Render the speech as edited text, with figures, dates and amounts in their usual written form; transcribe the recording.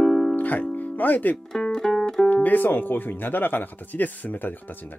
はい。あえて、ベース音をこういう風になだらかな形で進めたい形になり